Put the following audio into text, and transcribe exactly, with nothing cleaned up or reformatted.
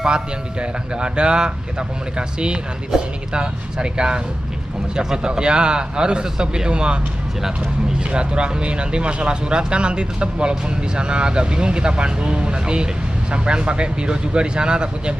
Yang di daerah nggak ada, kita komunikasi, nanti di sini kita carikan. Oke, komunikasi Siapa tahu tetap ya harus tetap itu iya. mah. Silaturahmi gitu. Silaturahmi. Nanti masalah surat kan nanti tetap walaupun di sana agak bingung kita pandu, nanti Oke. sampean pakai biro juga di sana takutnya.